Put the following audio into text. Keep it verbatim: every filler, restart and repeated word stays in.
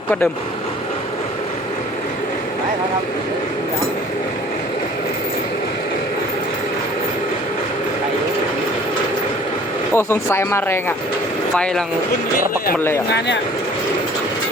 ก็เดิม ไม่เขาทำ โอ้สงสัยมาแรงอ่ะ ไฟลังระบักหมดเลยอ่ะ งานเนี่ย